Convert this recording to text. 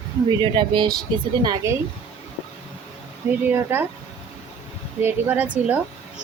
ভিডিওটা বেশ কিছুদিন আগেই ভিডিওটা রেডি করা ছিল।